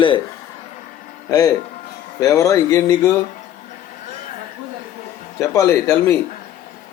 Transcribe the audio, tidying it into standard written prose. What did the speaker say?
ఏ ఫేవరా? ఇంకేంటి నీకు చెప్పాలి? Tell me.